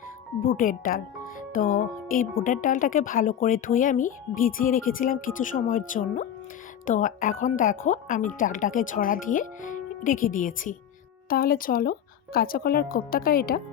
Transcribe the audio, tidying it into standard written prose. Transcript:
বুটের ডাল। তো এই বুটের ডালটাকে ভালো করে ধুয়ে আমি ভিজিয়ে রেখেছিলাম কিছু সময়ের জন্য। তো এখন দেখো আমি ডালটাকে ঝরা দিয়ে রেখে দিয়েছি। তাহলে চলো কাঁচা কলার কোপ্তা কারিটা।